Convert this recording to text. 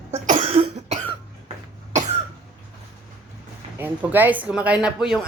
Ayan po guys, kumakain na po yung